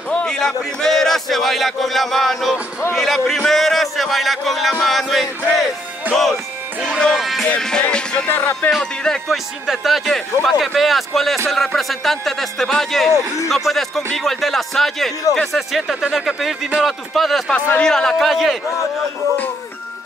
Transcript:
Y la primera se baila con la mano. Y la primera se baila con la mano en 3, 2, 1, tiempo. Yo te rapeo directo y sin detalle, pa' que veas cuál es el representante de este valle. No puedes conmigo el de la Salle. ¿Qué se siente tener que pedir dinero a tus padres para salir a la calle?